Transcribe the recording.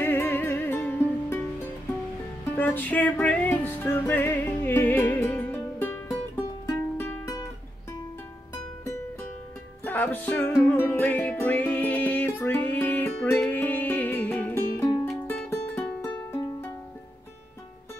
That she brings to me. Absolutely free, free, free.